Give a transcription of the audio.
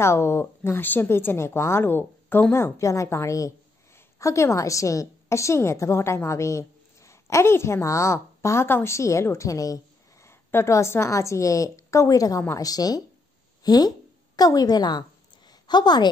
ကိုငါရှင်းပေးခြင်းနဲ့ကွာလို့ဂုံမန့်ကိုပြောလိုက်ပါတယ်။ဟုတ်ကဲ့ပါအရှင်၊အရှင်ရဲ့သဘောတိုင်းပါပဲ။အဲ့ဒီထဲမှာဘာကောင်ရှိရဲ့လို့ထင်လဲ။တော်တော်စွမ်းအားကြီးရဲ့ကဝေတကောင်ပါအရှင်။ဟင်ကဝေပဲလား။ဟုတ်ပါတယ်။